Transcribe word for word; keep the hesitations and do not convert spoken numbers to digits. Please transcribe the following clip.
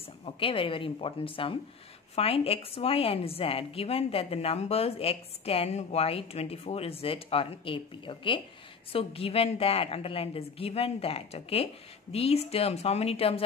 Sum. Okay, very very important sum. Find x, y and z given that the numbers x ten, y twenty-four, z are in A P. Okay, so given that, underline this, given that, okay, these terms, how many terms